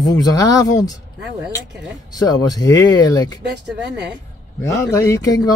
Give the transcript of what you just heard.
Woensdagavond. Nou, wel lekker hè? Zo, was heerlijk. Best te wennen hè? Ja, hier kan ik wel.